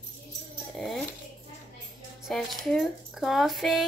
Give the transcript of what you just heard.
Sandshrew, Koffing.